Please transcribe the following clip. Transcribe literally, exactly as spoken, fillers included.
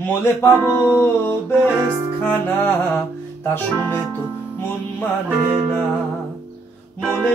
মোলে পাবো বেহেশতখানা, তা শুনে তো মন মানে না। মোলে।